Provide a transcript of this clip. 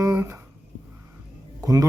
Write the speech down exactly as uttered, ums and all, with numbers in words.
곤돌.